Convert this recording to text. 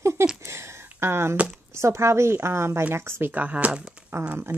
So probably by next week I'll have